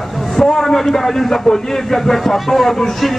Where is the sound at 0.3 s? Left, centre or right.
Centre.